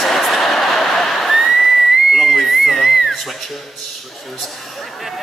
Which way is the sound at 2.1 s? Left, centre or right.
Centre.